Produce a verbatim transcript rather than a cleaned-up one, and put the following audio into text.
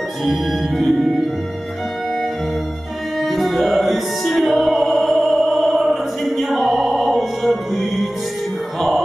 Где и смерть не может быть тиха.